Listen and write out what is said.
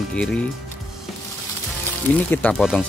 Kiri. Ini kita potong.